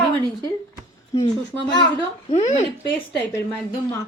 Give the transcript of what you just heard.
বানিয়েছি, সুষমা বানিয়েছিল, মানে পেস্ট টাইপের, একদম।